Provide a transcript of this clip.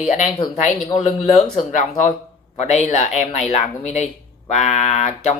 Thì anh em thường thấy những con lưng lớn sừng rồng thôi. Và đây là em này làm của mini. Và trong